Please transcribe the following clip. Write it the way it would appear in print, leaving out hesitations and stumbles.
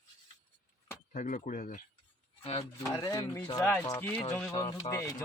থাকলো 20,000। 1 2 আরে 3 4 5 জমি বন্ধক দে।